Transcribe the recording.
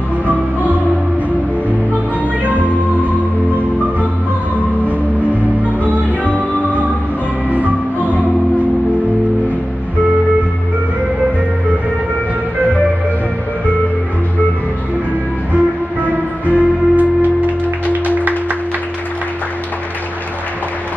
ここよ。